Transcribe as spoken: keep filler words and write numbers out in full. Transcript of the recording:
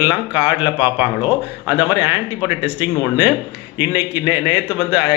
எல்லாம் கார்டில் பார்ப்பாங்களோ அந்த மாதிரி ஆன்டிபாடி டெஸ்டிங் ஒன்று இன்னைக்கு நே நேற்று வந்து.